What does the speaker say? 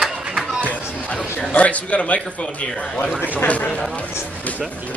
All right, so we got a microphone here. What's that?